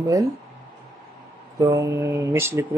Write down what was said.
ml. Itong Nestle.